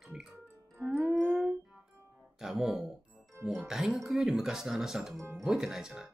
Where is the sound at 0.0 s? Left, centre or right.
Centre.